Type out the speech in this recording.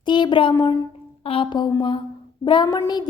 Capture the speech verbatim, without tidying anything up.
તે બ્રાહ્મણ આ ભવમાં બ્રાહ્મણની.